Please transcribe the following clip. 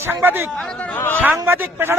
সাংবাদিক পেশাটা।